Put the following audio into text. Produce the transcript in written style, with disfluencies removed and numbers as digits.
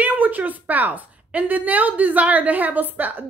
Being with your spouse, and then they'll desire to have a spouse.